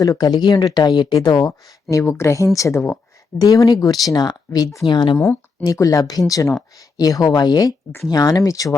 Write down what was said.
కలిగియుండుట ఎట్టిదో నీవు గ్రహించెదవు. దేవుని గూర్చిన విజ్ఞానము నీకు లభించును. యెహోవాయే జ్ఞానమిచ్చువాడు.